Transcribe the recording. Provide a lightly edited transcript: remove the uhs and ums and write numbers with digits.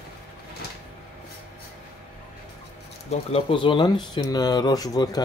Donc la pouzzolane, c'est une roche volcanique.